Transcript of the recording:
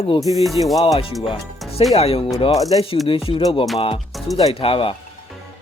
ကိုဖြည်းဖြည်းချင်းဝဝရှူပါ။စိတ်အာရုံကိုတော့အသက်ရှူသွင်းရှူထုတ်ပေါ်မှာစူးစိုက်ထားပါ။